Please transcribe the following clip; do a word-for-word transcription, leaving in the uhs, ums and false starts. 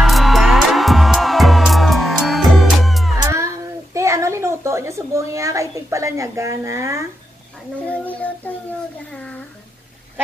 Um, te, ano linuto niyo subong niya kay tigpalanyaga na? Ano niluto niyo ha?